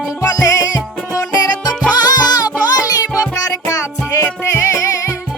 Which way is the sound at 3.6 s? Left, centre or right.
Left.